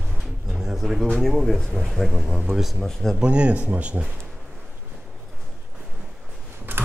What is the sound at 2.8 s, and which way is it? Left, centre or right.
Speech, centre.